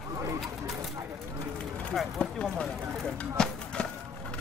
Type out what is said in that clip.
All right, let's do one more then. Okay.